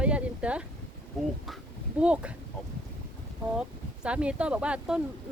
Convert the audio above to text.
Jag inte. Bok. Bok. หอบสามีต้อบอกว่าต้น